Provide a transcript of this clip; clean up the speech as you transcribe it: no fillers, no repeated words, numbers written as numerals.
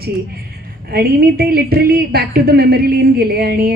आणि मी ते literally back to the memory lane गेले आणि.